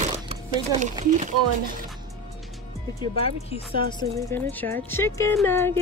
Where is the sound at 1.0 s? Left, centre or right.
Right.